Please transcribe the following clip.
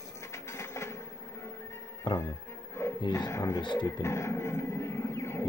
I don't know. I'm just stupid.